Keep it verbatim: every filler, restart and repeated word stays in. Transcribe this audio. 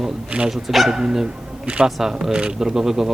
Należącego do gminy i pasa e, drogowego.